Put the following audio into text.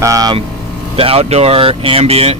The outdoor ambient